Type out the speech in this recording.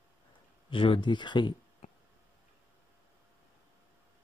Je décris.